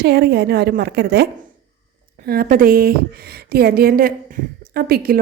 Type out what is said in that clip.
Share ചെയ്യാനും ആരും മറക്കരുതേ. അപ്പോൾ ദേ ടിയാന്റെ ആ പിക്കിൽ.